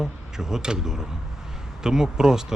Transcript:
Чого так дорого. Тому просто.